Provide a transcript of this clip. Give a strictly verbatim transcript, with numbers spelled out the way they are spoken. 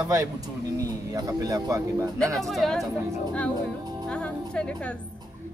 Vibe tu nini akapelea kwake bana. Nani Nani huyo anza? atatanguliza? Ah, huyu. Aha, twende kazi.